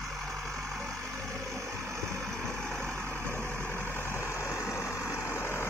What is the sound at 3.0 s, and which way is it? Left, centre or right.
Vehicle, centre.